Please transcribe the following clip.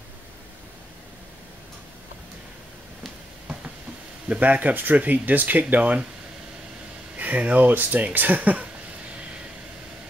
The backup strip heat just kicked on, and oh, it stinks.